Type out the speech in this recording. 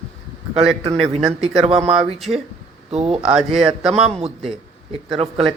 કલેક્ટરને વિનંતી કરવામાં આવી છે. તો આજે આ તમામ મુદ્દે એક તરફ કલેક્ટર.